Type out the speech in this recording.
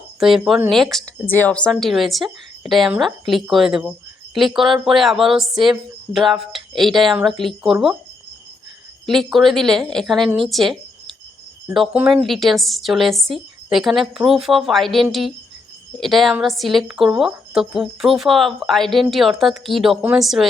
তো এরপর নেক্সট যে অপশানটি রয়েছে এটাই আমরা ক্লিক করে দেব। ক্লিক করার পরে আবারও সেভ ড্রাফট এইটাই আমরা ক্লিক করব। ক্লিক করে দিলে এখানে নিচে ডকুমেন্ট ডিটেলস চলে এসেছি। তো এখানে proof of identity এটাই আমরা সিলেক্ট করব। তো proof of identity অর্থাৎ কী ডকুমেন্টস রয়েছে।